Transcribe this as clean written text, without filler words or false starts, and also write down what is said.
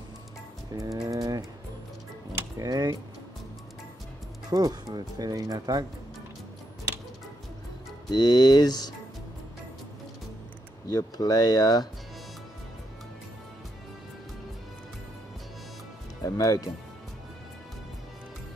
Okay. Phew, player in attack. Is your player American?